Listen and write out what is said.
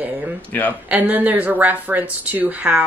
Game. Yeah. And then there's a reference to how